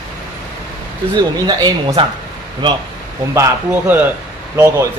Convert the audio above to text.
就是我们印在 A 膜上，有没有？我们把部落客的 logo。